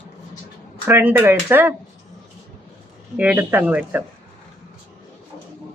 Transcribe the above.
Front കഴുത്ത് എടുത്തങ്ങ് വെട്ടും.